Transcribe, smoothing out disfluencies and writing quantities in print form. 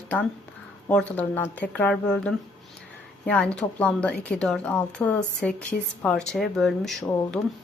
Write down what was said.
Ortalarından tekrar böldüm. Yani toplamda 2, 4, 6, 8 parçaya bölmüş oldum.